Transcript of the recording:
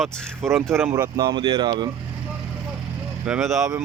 Frontera Murat namı diğer abim. Mehmet abim.